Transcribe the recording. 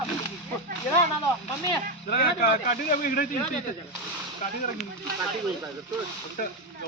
जरा काठी द्या इकडे, काठी जरा घेऊन. काठी घेऊन काय करतो? फक्त.